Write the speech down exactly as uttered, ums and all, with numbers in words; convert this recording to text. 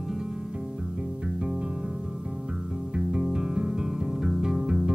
(no speech)